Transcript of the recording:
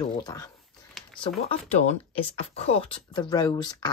Other. So what I've done is I've cut the rose